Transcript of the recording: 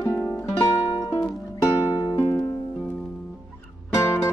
(no speech)